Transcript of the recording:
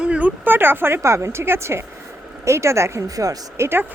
লুটপাট অফারে পাবেন, ঠিক আছে? এইটা দেখেন ভিউয়ার্স, এটা।